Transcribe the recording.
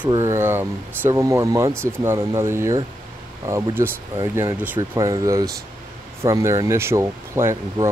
For several more months, if not another year. We just, again, I just replanted those from their initial plant and grow.